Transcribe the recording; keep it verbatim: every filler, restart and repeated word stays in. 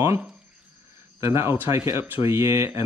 Then that'll take it up to a year and